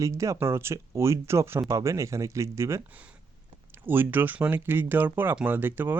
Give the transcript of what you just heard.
Click দিয়ে আপনারা হচ্ছে উইথড্র অপশন পাবেন, এখানে ক্লিক দিবেন। উইথড্র অপশনে ক্লিক দেওয়ার পর আপনারা দেখতে পাবেন।